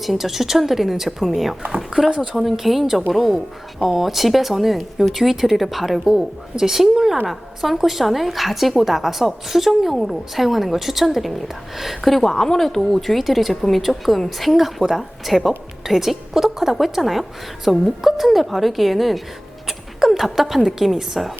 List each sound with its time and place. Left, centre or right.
0.0 s a woman's voice: centre
12.2 s a woman's voice: centre